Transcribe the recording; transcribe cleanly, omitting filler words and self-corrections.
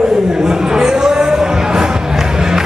In de middel.